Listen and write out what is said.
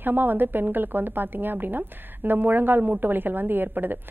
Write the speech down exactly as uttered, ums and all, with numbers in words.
அதிகமாக வந்து பெண்களுக்கு வந்து பார்த்தீங்க அப்படின்னா இந்த முழங்கால் மூட்டு வலிகள் வந்து ஏற்படுது.